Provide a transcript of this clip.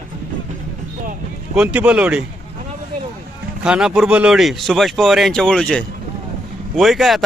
कोणती बलवडी? खानापूर बलवडी, सुभाष पवार यांच्या वळूचे. वय काय आता?